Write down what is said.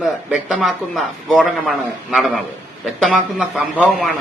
വ്യക്തമാക്കുന്ന സ്ഫോടനമാണ് നടന്നത്. വ്യക്തമാക്കുന്ന സംഭവമാണ്.